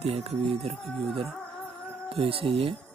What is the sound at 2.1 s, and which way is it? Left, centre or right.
Speech, right.